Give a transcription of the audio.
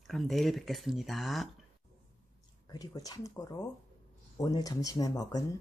그럼 내일 뵙겠습니다. 그리고 참고로 오늘 점심에 먹은